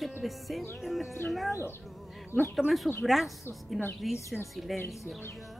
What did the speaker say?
Presente a nuestro lado, nos toma en sus brazos y nos dice en silencio: